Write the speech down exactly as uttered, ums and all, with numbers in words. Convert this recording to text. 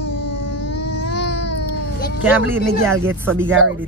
Can't believe me girl gets so big already.